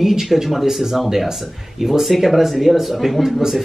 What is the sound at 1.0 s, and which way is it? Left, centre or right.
Speech, centre.